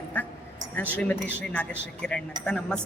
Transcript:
ಅಂತ. ನಾನು ಶ್ರೀಮತಿ ಶ್ರೀ ನಾಗಶ್ರೀ ಕಿರಣ್ ಅಂತ. ನಮ್ಮ.